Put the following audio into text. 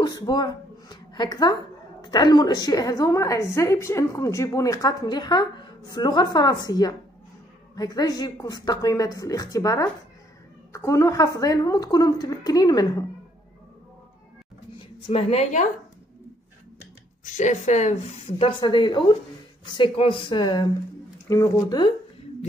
أسبوع. هكذا تتعلموا الأشياء هذوما أعزائي باش انكم تجيبوا نقاط مليحة في اللغة الفرنسية. هكذا يجيبكم في التقويمات وفي الاختبارات تكونوا حافظينهم وتكونوا متمكنين منهم. تسمى هنايا في الدرس هذا الأول في séquence numéro 2.